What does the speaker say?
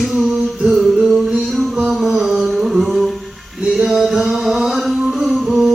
శుద్ధుడు నిరుపమానుడు నిరాధారుడు.